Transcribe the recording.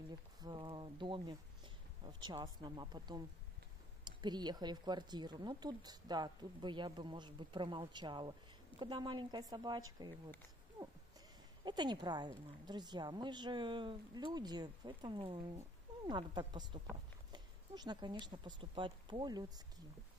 В доме, в частном, а потом переехали в квартиру. Ну, тут, да, тут бы я бы, может быть, промолчала. Но когда маленькая собачка, и вот, ну, это неправильно, друзья. Мы же люди, поэтому, ну, надо так поступать. Нужно, конечно, поступать по-людски.